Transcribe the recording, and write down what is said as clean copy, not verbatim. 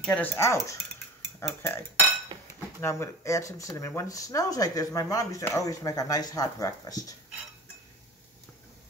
Get us out. Okay. Now I'm going to add some cinnamon. When it snows like this, my mom used to always make a nice hot breakfast.